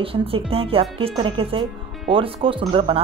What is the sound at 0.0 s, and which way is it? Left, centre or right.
Speech, right.